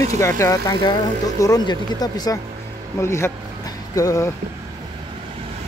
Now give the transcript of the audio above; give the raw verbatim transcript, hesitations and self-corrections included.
Ini juga ada tangga untuk turun, jadi kita bisa melihat ke.